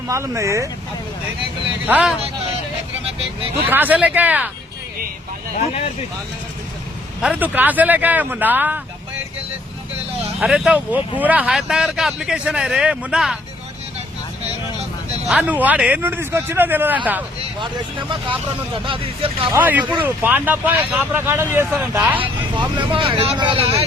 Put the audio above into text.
मालूम नहीं। हाँ? तू कहाँ से लेके आया? अरे, तू कहाँ से लेके आया मुन्ना? अरे, तो वो पूरा हयात नगर का एप्लीकेशन है रे मुन्ना। నువ్వు వాడు ఏ నుండి తీసుకొచ్చిండో తెలియదంట. వాడు చేసిందేమో కాపురం నుంచి అంట, అది ఈసీఎల్. ఇప్పుడు పాండప్ప కాపరా కాడలు చేస్తాడంట. ఫామ్ ఏమో.